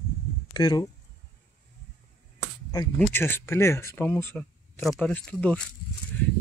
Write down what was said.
Pero hay muchas peleas. Vamos a atrapar estos dos.